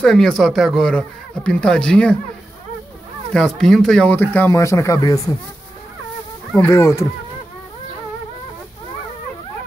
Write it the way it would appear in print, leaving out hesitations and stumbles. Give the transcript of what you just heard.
Fêmeas só até agora, ó. A pintadinha, que tem as pintas, e a outra que tem a mancha na cabeça. Vamos ver outro.